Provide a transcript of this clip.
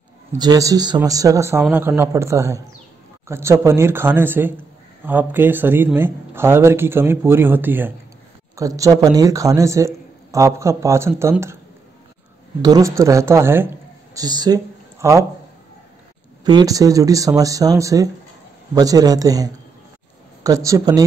जैसी समस्या का सामना करना पड़ता है। कच्चा पनीर खाने से आपके शरीर में फाइबर की कमी पूरी होती है। कच्चा पनीर खाने से आपका पाचन तंत्र दुरुस्त रहता है, जिससे आप पेट से जुड़ी समस्याओं से बचे रहते हैं। कच्चे पनीर।